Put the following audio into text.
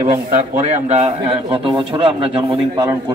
এবং তারপরে আমরা গত বছরও আমরা জন্মদিন পালন।